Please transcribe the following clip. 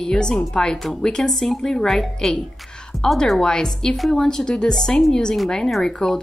Using Python, we can simply write A. Otherwise, if we want to do the same using binary code,